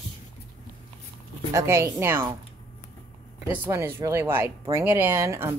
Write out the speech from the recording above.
Okay, now, this one is really wide. Bring it in on